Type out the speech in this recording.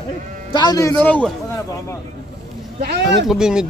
تعال هنا روح. هنطلب 100.